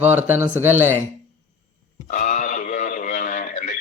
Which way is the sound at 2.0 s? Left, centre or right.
Left.